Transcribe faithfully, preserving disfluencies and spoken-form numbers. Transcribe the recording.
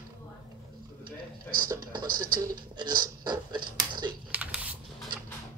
Simplicity is proficiency.